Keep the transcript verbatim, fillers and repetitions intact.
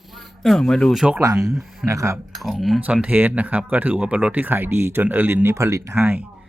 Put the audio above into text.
เออมาดูโช้คหลังนะครับของ Zontes นะครับ ก็ถือว่าเป็นรถที่ขายดีจน Öhlins นี้ผลิตให้